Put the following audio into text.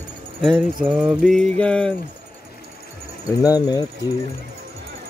And it all began when I met you.